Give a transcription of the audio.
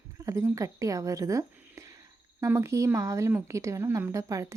അധികം കട്ടിയാവരുത്. നമുക്ക് ഈ മാവിൽ മുക്കിയിട്ട് വേണം നമ്മുടെ പഴത്തിന്.